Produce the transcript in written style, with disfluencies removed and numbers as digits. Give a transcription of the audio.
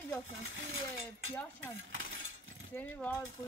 یافتن سی پیاشن. سمی باید.